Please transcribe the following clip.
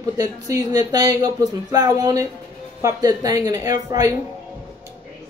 Put that season that thing up, put some flour on it, pop that thing in the air fryer.